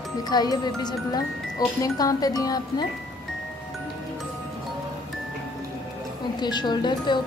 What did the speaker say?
दिखाइए baby झबला, opening कहाँ पे दी है आपने? ओके, शोल्डर पे।